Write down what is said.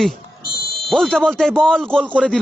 বলতে বলতে বল গোল করে দিল।